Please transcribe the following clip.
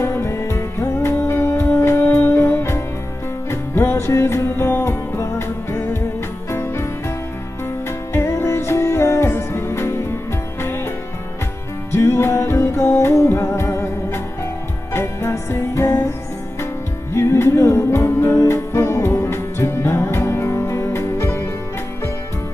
Makeup and brushes her long blonde hair. And then she asks me, do I look alright? And I say yes, you look wonderful tonight.